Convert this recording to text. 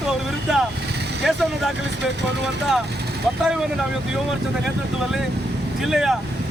ಅವರ ವಿರುದ್ಧ ಕೇಸನ್ನು ದಾಖಲಿಸಬೇಕು ಅನ್ನುವಂಥ ಒತ್ತಾಯವನ್ನು ನಾವು ಇವತ್ತು ಯುವ ಮೋರ್ಚಾದ ನೇತೃತ್ವದಲ್ಲಿ ಜಿಲ್ಲೆಯ.